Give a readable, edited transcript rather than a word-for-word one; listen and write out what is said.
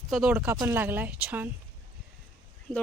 तो दोडका पण लागलाय छान.